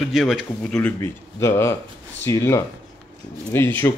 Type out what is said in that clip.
Девочку буду любить. Да, сильно. И еще.